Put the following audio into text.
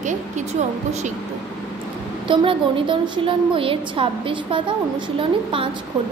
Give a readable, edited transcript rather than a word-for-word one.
কিছু অঙ্ক শিখব। তোমরা গণিত অনুশীলন বইয়ের 26 পাতা অনুশীলনী 5 খোলো।